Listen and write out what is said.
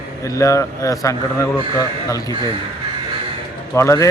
എല്ലാ സംഘടനകളൊക്കെ നൽകിക്കഴിഞ്ഞു. വളരെ.